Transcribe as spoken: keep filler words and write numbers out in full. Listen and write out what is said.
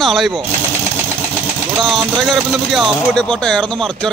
നാളായി പോ. ഇവിടെ ആന്ധ്ര കയറിയപ്പോ നമുക്ക് ഗ്യാപ്പ് കിട്ടിയപ്പോ ടയറൊന്ന് മറിച്ചിറങ്ങി.